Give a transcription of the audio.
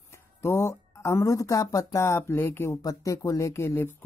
तो अमरूद का पत्ता आप लेके, वो पत्ते को लेके लिप्स।